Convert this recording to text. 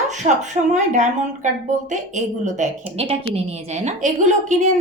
সবসময় diamond cut বলতে এগুলো দেখেন, এটা কিনে নিয়ে যায় না? এগুলো কিনে।